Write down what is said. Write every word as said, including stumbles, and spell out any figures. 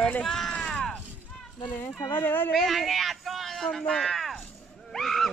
Dale. Dale, Benja, dale, dale, dale. ¡Pedalea todo nomás!